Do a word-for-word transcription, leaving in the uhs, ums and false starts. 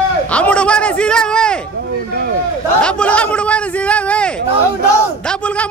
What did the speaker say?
అమ్ముడు పోయిన శ్రీదేవి, డబ్బులు అమ్ముడు పోయిన శ్రీదేవి, డబ్బులు.